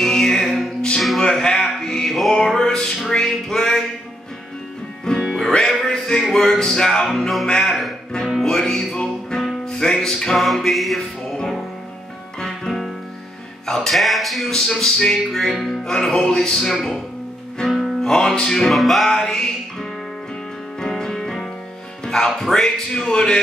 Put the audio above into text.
Into a happy horror screenplay where everything works out no matter what evil things come before. I'll tattoo some sacred unholy symbol onto my body. I'll pray to whatever.